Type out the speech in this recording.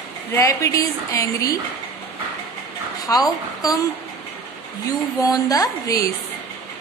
Rabbit is angry. How come you won the race?